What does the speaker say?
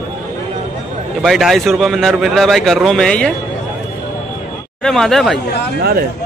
ये भाई 250 रुपये में नर मिल रहा है भाई, गर्रों में है ये। अरे मादा है भाई, नर है।